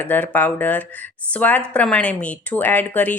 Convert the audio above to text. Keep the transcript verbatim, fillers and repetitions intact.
હળદર પાવડર, સ્વાદ પ્રમાણે મીઠું એડ કરી.